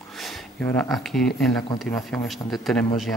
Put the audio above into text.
Y ahora aquí en la continuación es donde tenemos ya